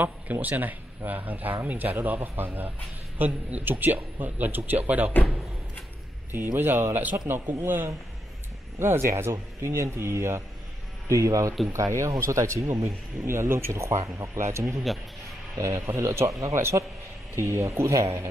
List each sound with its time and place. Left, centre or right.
0.0 s speech: right
6.3 s speech: right
11.1 s speech: right
16.3 s speech: right